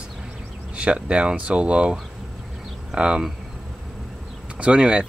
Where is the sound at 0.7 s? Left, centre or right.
Right.